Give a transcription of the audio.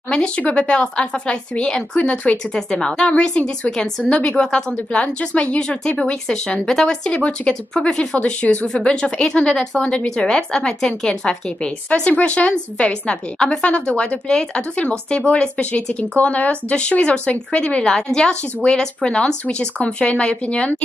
I managed to grab a pair of Alphafly 3 and could not wait to test them out. Now I'm racing this weekend, so no big workout on the plan, just my usual taper week session, but I was still able to get a proper feel for the shoes with a bunch of 800 and 400 meter reps at my 10K and 5K pace. First impressions, very snappy. I'm a fan of the wider plate, I do feel more stable, especially taking corners. The shoe is also incredibly light and the arch is way less pronounced, which is comfier in my opinion.